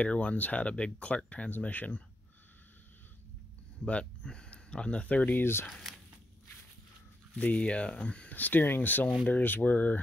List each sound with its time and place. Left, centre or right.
0.0 s speech: left
3.8 s speech: centre
5.4 s speech: left
7.3 s speech: left